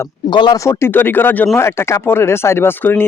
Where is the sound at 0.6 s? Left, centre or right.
Left.